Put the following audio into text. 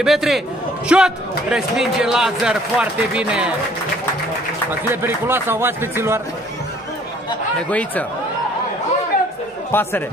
Metri, șut! Respinge Lazar foarte bine. Acțiune periculoasă a oaspeților. Negoiță. Pasăre.